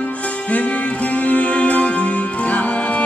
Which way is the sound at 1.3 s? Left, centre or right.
Left.